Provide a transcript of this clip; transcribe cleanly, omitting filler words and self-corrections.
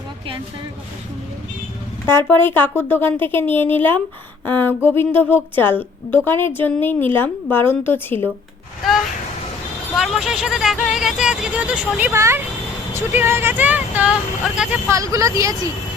ক্যান্সারের কথা শুনলে। তারপরে এই কাকুর দোকান থেকে নিয়ে নিলাম গোবিন্দভোগ চাল, দোকানের জন্যেই নিলাম, বাড়ন্ত ছিল। তো বরমশাইয়ের সাথে দেখা হয়ে গেছে। আজকে যেহেতু শনিবার ছুটি হয়ে গেছে, তো ওর কাছে ফলগুলো দিয়েছি।